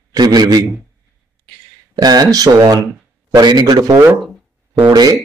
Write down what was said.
Triple B, and so on. For n equal to 4, 4A.